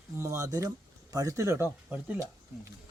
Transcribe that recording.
മധുരം പഴുത്തില്ല കേട്ടോ, പഴുത്തില്ല.